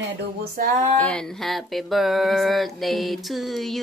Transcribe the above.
Adobo sa... Ayan, happy birthday to you.